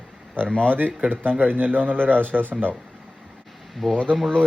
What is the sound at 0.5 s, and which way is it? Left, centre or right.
Speech, left.